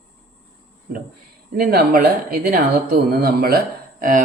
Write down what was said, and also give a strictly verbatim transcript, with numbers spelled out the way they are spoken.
ഉണ്ടോ? ഇനി നമ്മൾ ഇതിനകത്തു നിന്ന് നമ്മൾ.